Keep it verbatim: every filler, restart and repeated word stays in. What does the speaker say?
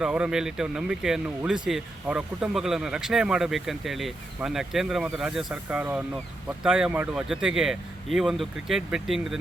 ಅವರ ಮೇಲಿಟ್ಟ ನಂಬಿಕೆಯನ್ನು ಉಳಿಸಿ ಅವರ ಕುಟುಂಬಗಳನ್ನು ರಕ್ಷಣೆ ಮಾಡಬೇಕಂತೇಳಿ ಮಾನ್ಯ ಕೇಂದ್ರ ಮತ್ತು ರಾಜ್ಯ ಸರ್ಕಾರವನ್ನು ಒತ್ತಾಯ ಮಾಡುವ ಜೊತೆಗೆ ಈ ಒಂದು ಕ್ರಿಕೆಟ್ ಬೆಟ್ಟಿಂಗ್.